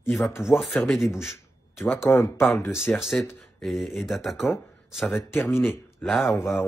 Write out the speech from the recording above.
Il va pouvoir fermer des bouches. Tu vois, quand on parle de CR7 et d'attaquant, ça va être terminé. Là, on va.